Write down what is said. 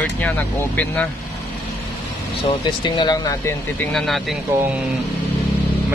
Niya nag-open na. So testing na lang natin, titingnan natin kung